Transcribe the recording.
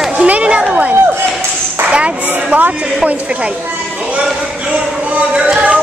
He made another one. That's lots of points for Teddy.